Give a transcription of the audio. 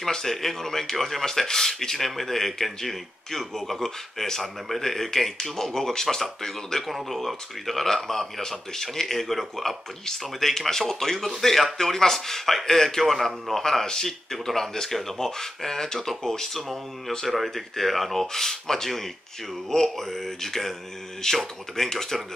まして、英語の勉強を始めまして、1年目で英検準1級合格、3年目で英検1級も合格しました。ということで、この動画を作りながら、皆さんと一緒に英語力アップに努めていきましょうということでやっております。はい、今日は何の話ってことなんですけれども、ちょっとこう質問寄せられてきて、準1級を受験しようと思って勉強してるんです。